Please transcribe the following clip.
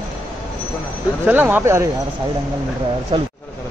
चल ना वहाँ पे। अरे यार साइड एंगल मिल रहा है यार, चल।